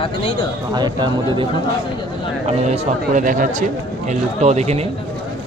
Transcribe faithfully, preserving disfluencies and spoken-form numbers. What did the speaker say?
তো হাজার টাকার মধ্যে দেখুন, আমি সব করে দেখাচ্ছি, এর লুকটাও দেখে নিন।